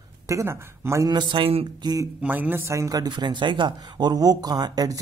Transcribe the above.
ठीक है ना। माइनस साइन का डिफरेंस आएगा और वो कहाँ एडजस्ट।